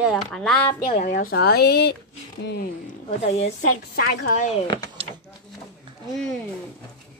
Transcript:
度有飯粒，呢度又有水，我就要食晒佢。